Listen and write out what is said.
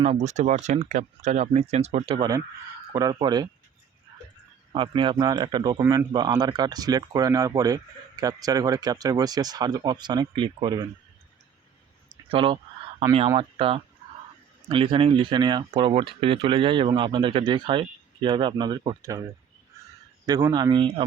না বুঝতে পারছেন, ক্যাপচার আপনি চেঞ্জ করতে পারেন। করার পরে আপনি আপনার একটা ডকুমেন্ট বা আধার কার্ড সিলেক্ট করে নেওয়ার পরে ক্যাপচারের ঘরে ক্যাপচার বসিয়ে সার্চ অপশানে ক্লিক করবেন। চলো আমি আমারটা লিখে নিই, লিখে নিয়ে পরবর্তী পেজে চলে যাই এবং আপনাদেরকে দেখাই কীভাবে আপনাদের করতে হবে। দেখুন, আমি।